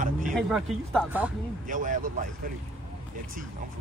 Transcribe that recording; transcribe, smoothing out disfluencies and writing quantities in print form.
Hey, bro, can you stop talking? Yo ass look like honey and tea. I'm